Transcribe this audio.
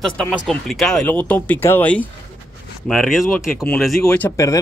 Esta está más complicada y luego todo picado ahí. Me arriesgo a que, como les digo, eche a perder.